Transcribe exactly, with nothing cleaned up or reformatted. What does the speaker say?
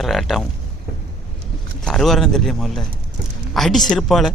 லேட்டாகும். தருவாருன்னு தெரியல. முதல்ல அடி செருப்பால.